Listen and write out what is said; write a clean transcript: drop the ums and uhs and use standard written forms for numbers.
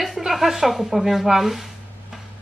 Jestem trochę w szoku, powiem wam.